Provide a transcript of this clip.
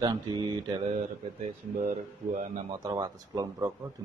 Sedang di dealer PT Sumber Buana Motor Wates Kulon Progo, di